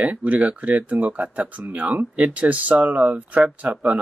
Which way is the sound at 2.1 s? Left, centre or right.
Right.